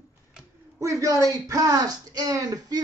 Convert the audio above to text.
We've got a past and future.